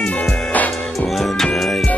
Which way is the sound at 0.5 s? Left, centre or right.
Left.